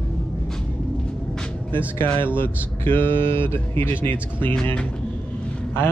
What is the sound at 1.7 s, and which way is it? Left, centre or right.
Speech, left.